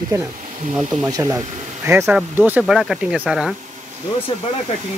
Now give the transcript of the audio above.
ठीक है ना। माल तो माशाल्लाह है सारा, दो से बड़ा कटिंग है सारा। दो से बड़ा कटिंग।